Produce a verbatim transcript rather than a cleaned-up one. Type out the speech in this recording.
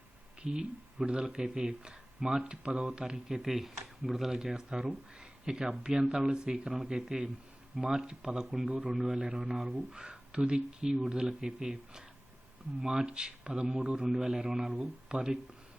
Key విడుదలకైతే మార్చి పదవ తారీఖు అయితే విడుదల చేస్తారు. ఇక అభ్యంతరాల స్వీకరణకైతే మార్చి పదకొండు రెండు వేల ఇరవై నాలుగు, తుది కీ విడుదలకైతే మార్చి పదమూడు రెండు వేల ఇరవై నాలుగు, పరి.